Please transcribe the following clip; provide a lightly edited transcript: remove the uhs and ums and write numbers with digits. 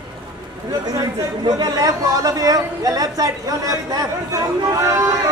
Look at left, all of you. Your left side, your left, left.